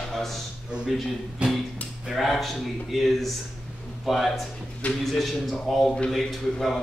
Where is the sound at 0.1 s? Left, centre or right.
Centre.